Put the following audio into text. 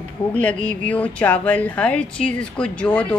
भूख लगी हुई हो, चावल हर चीज़ इसको जो दो।